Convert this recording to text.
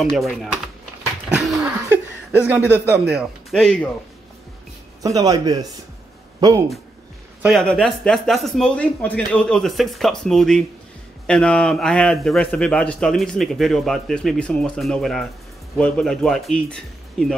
Thumbnail right now. This is gonna be the thumbnail. There you go. Something like this. Boom. So yeah, that's a smoothie. Once again, it was a 6-cup smoothie, and I had the rest of it, but I just thought, let me just make a video about this. Maybe someone wants to know what do I eat,